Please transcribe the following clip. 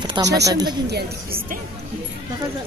Pertama tadi. Çarşamba gün geldik biz de.